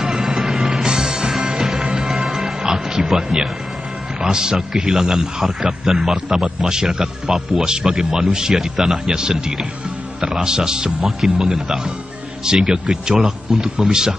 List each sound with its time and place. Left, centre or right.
0.2 s music: centre
4.2 s a man's voice: centre